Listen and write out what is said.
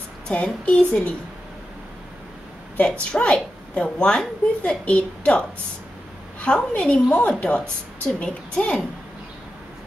10 easily? That's right, the one with the 8 dots. How many more dots to make 10?